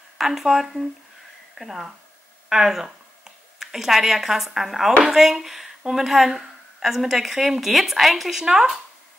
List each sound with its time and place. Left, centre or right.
0.2 s a woman's voice: centre
2.5 s a sound: centre
4.6 s a woman's voice: centre